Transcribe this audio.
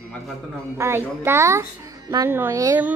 Ahí está Manuel.